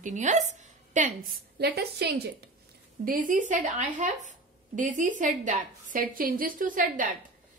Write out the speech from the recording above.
Continuous tense. Let us change it. Daisy said I have. Daisy said that. Said changes to said that.